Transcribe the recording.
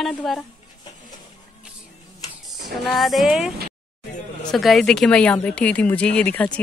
दोबारा सुना दे। So guys देखिए मैं यहाँ बैठी हुई थी, मुझे ये दिखा।